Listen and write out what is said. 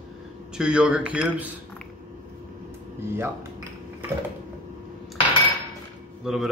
2 yogurt cubes. Yep. A little bit